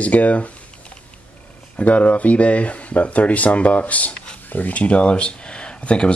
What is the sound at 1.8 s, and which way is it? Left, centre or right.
Speech, left.